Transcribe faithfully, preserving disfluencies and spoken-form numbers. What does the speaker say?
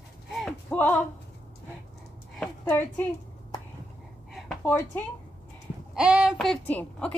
twelve, thirteen, fourteen, and fifteen. Okay.